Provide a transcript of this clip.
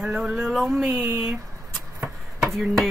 Hello, little old me. If you're new.